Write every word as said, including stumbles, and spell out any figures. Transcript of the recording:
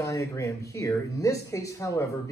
Diagram here. In this case, however,